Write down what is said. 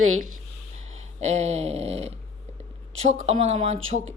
Değil. Çok aman aman çok.